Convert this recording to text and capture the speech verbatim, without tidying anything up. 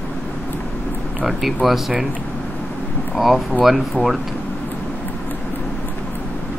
Thirty percent of one fourth.